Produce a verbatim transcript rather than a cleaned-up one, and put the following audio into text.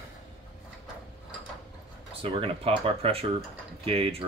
So we're gonna pop our pressure gauge.